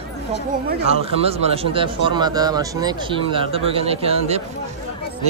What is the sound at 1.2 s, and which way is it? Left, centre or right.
Speech, centre.